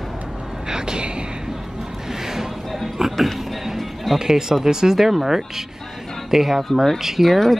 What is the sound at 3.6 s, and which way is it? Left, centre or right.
Music, centre.